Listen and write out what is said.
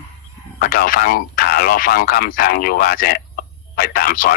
เขาเจ้าฟัง ถ้ารอฟังคำสั่งอยู่ว่าจะไปตามสอน